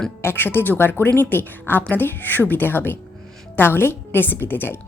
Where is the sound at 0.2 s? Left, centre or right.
Left.